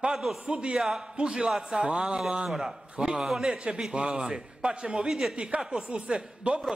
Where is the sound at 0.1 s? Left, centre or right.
Centre.